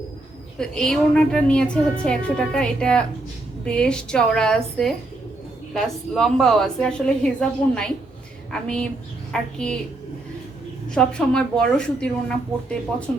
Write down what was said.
তো এই ওড়নাটা নিয়েছে হচ্ছে 100 টাকা। এটা বেশ চওড়া আছে, প্লাস লম্বাও আছে। আসলে হেজাব নাই, আমি আর কি সব সময় বড় সুতির ওড়না পরতে পছন্দ।